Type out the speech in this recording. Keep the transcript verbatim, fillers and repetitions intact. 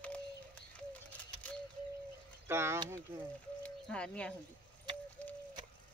કાં હું? હા, ન્યા સુધી.